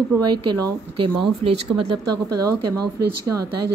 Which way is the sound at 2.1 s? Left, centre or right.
Right.